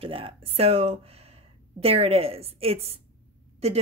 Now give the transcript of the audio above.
That. So there it is. It's the